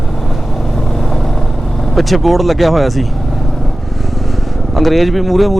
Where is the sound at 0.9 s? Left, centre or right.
Centre.